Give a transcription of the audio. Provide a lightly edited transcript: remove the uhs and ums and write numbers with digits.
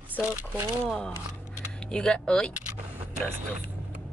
So cool. You got, oh, that's the.